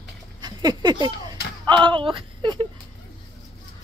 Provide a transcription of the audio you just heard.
Oh.